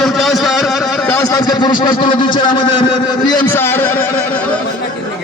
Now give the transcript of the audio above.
কাউসারকে পুরস্কার তুলে দিচ্ছেন আমাদের পিএম স্যার।